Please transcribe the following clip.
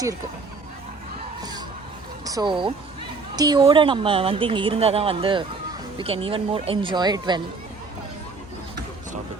இருக்கு. ஸோ டீயோட நம்ம வந்து இங்கே இருந்தால் தான் வந்து we can even more enjoy it well. Stop it.